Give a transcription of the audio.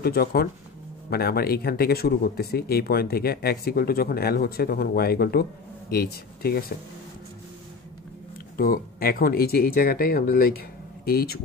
Two যখন, মানে আমার এইখান থেকে শুরু করতেছি, এই পয়েন্ট থেকে x equal to যখন এল হচ্ছে, তখন Y equal to H, ঠিক আছে? তো এখন এই যে এই জায়গাটাই আমরা লাইক এইচ।